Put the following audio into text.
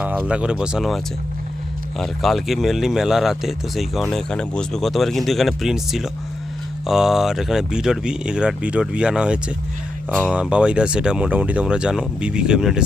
আলাদা করে বসানো আছে। আর কালকে মেনলি মেলা রাতে, তো সেই কারণে এখানে বসবে। গতবার কিন্তু এখানে প্রিন্স ছিল, আর এখানে B.B এগরাট B.B আনা হয়েছে। বাবাইদা সেটা মোটামুটি তোমরা জানো, বিবি ক্যাবিনেটের।